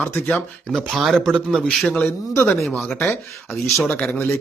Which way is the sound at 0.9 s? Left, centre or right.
Centre.